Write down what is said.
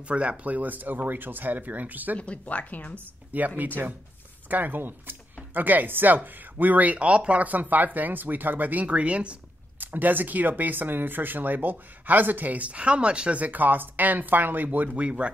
For that playlist over Rachel's head if you're interested. Like black hands. Yep, me too. It's kind of cool. Okay, so we rate all products on 5 things. We talk about the ingredients. Does it keto based on a nutrition label? How does it taste? How much does it cost? And finally, would we recommend?